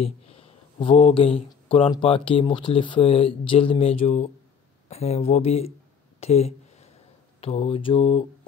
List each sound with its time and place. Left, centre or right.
0.0 s speech: left